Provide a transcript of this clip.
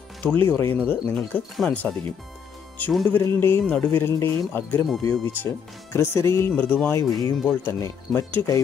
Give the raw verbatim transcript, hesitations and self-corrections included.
തുള്ളി ഉറയുന്നത് നിങ്ങൾക്ക് കാണാൻ സാധിക്കും. ചൂണ്ടുവിരലിന്റെയും നടുവിരലിന്റെയും അഗ്രം ഉപയോഗിച്ച് ക്രിസിരയിൽ മൃദുവായി ഒഴിയുമ്പോൾ തന്നെ മറ്റ് കൈ.